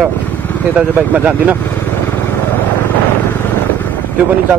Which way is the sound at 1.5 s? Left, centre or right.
Left.